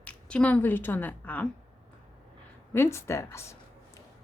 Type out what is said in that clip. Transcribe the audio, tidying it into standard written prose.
Czyli mam wyliczone A, więc teraz.